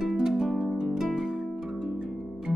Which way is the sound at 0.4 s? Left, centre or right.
Centre.